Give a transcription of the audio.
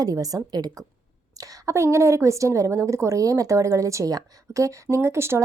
ദിവസം എടുക്കും? അപ്പോൾ ഇങ്ങനെ ഒരു ക്വസ്റ്റ്യൻ വരുമ്പോൾ നമുക്കിത് കുറേ മെത്തേഡുകളിൽ ചെയ്യാം. ഓക്കെ, നിങ്ങൾക്ക് ഇഷ്ടമുള്ള.